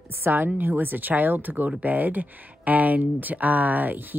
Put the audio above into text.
son, who was a child, to go to bed, and he